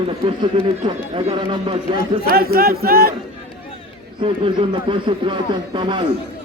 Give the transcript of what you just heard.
প্রস্তুতি নিচ্ছেন 11 নম্বর জার্সি সেভের জন্য প্রস্তুত রয়েছেন তমাল।